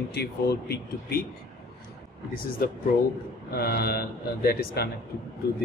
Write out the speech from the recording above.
20 volt peak to peak. This is the probe that is connected to